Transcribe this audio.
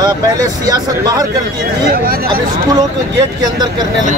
पहले सियासत बाहर करती थी, अब स्कूलों के गेट के अंदर करने लगी।